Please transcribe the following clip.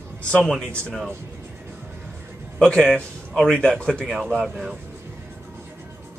Someone needs to know. Okay, I'll read that clipping out loud now.